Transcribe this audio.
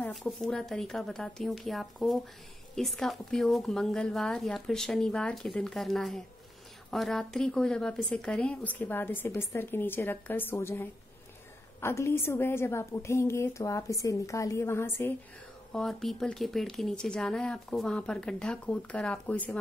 मैं आपको पूरा तरीका बताती हूँ कि आपको इसका उपयोग मंगलवार या फिर शनिवार के दिन करना है और रात्रि को जब आप इसे करें उसके बाद इसे बिस्तर के नीचे रखकर सो जाएं। अगली सुबह जब आप उठेंगे तो आप इसे निकालिए वहां से और पीपल के पेड़ के नीचे जाना है आपको, वहां पर गड्ढा खोद कर आपको इसे।